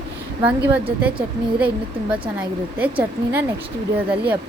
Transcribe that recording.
ವಾಂಗಿಬಾತ್ ಜೊತೆ ಚಟ್ನಿ ಇದ್ದರೆ ಇನ್ನೂ ತುಂಬ ಚೆನ್ನಾಗಿರುತ್ತೆ. ಚಟ್ನಿನ ನೆಕ್ಸ್ಟ್ ವಿಡಿಯೋದಲ್ಲಿ.